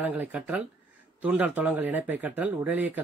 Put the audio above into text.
கற்றல், தூண்டல் தொடங்கல் இணைப்பை கற்றல், உடலியக்க.